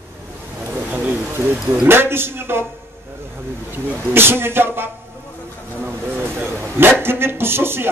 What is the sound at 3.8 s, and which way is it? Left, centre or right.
Speech, right.